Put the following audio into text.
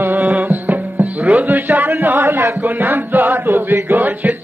روز و شب ناله کنم زار، تو بگو.